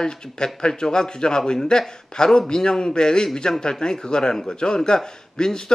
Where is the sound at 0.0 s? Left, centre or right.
Centre.